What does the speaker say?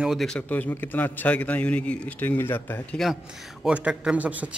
वो देख सकते हो इसमें कितना अच्छा है, कितना यूनिक स्टीयरिंग मिल जाता है, ठीक है ना। और इस ट्रैक्टर में सबसे अच्छी।